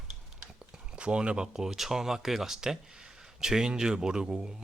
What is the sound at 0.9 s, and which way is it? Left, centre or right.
Speech, right.